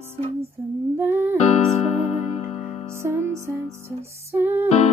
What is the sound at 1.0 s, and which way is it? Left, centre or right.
Music, centre.